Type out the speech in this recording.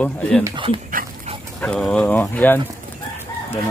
Ayan. So, yan.